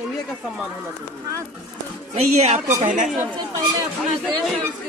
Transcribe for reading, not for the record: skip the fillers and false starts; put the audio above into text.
तिरंगे का सम्मान होना चाहिए। नहीं, ये आपको कहना है। सबसे पहले अपना देश।